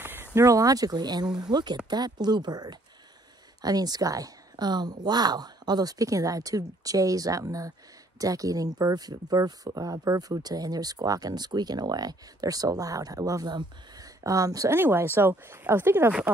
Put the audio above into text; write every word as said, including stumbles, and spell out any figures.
Neurologically, and look at that bluebird. I mean, sky. Um, wow. Although, speaking of that, I had two jays out in the deck eating bird, bird, uh, bird food today, and they're squawking, squeaking away. They're so loud. I love them. Um, so anyway, so I was thinking of...